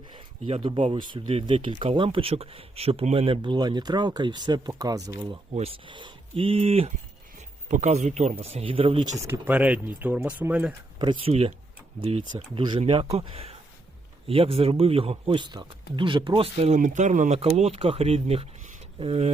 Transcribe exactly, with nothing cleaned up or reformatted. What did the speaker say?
Я додав сюди декілька лампочок, щоб у мене була нейтралка і все показувало. Ось. І показую тормоз. Гідравлічний передній тормоз у мене працює, дивіться, дуже м'яко. Як зробив його? Ось так. Дуже просто, елементарно, на колодках рідних. Е,